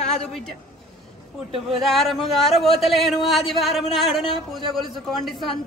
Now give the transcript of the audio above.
కాదు బిడ్డ. పుట్టు బుధారము గారబోతలేను, ఆదివారము నాడు నా పూజ కొలుసుకోండి.